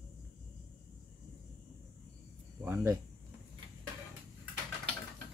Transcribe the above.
Bỏ nó đi.